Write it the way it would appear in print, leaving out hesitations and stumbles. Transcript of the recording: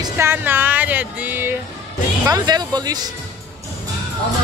Está na área de... Vamos ver o boliche.